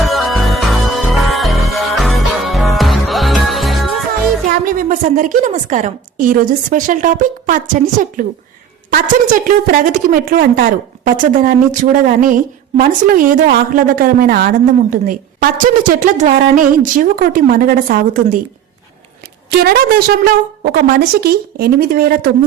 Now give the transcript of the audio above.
Shivasai family members అందరికీ నమస్కారం. ఈరోజు స్పెషల్ టాపిక్ పచ్చని చెట్లు. పచ్చని చెట్లు ప్రగతికి మెట్లు అంటారు. పచ్చదనాన్ని చూడగానే మనసులో ఏదో ఆహ్లాదకరమైన ఆనందం ఉంటుంది. పచ్చని చెట్ల ద్వారానే జీవకోటి మనుగడ సాగుతుంది. కెనడా దేశంలో ఒక మనిషికి 8,900.